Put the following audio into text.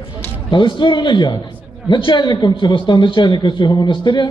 Але створено як? Начальником цього став начальником цього монастиря.